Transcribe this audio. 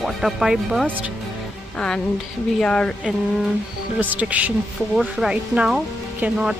Water pipe burst, and we are in restriction 4 right now. Cannot.